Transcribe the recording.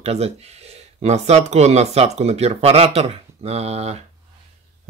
Показать насадку на перфоратор.